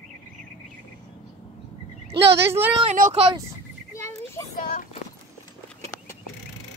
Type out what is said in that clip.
No, there's literally no cars. Yeah, we should go.